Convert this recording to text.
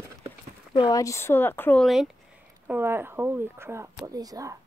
Bro, I just saw that crawling. I'm like, holy crap, what is that?